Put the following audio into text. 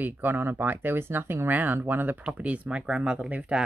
We got on a bike. There was nothing around one of the properties my grandmother lived at.